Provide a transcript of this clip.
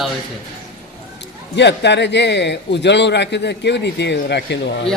આવે છે. જે અત્યારે જે ઉજવણું રાખ્યું છે, કેવી રીતે રાખેલું? એ.